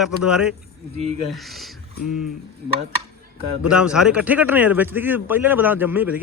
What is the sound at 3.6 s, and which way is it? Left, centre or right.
A man's voice, centre.